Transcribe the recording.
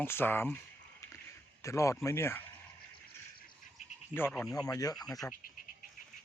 3จะรอดไหมเนี่ย ยอดอ่อนก็มาเยอะนะครับ